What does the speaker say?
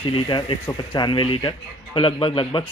Litre, 195 litre और लगभग लगभग।